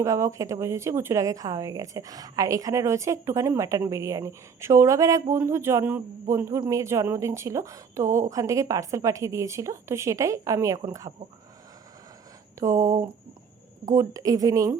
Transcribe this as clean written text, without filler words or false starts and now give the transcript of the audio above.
বাবাও খেতে বসেছি, বুচুর আগে খাওয়া হয়ে গেছে। আর এখানে রয়েছে একটুখানি মাটন বিরিয়ানি। সৌরভের এক বন্ধুর মেয়ের জন্মদিন ছিল, তো ওখান থেকে পার্সেল পাঠিয়ে দিয়েছিল, তো সেটাই আমি এখন খাবো। তো গুড ইভিনিং।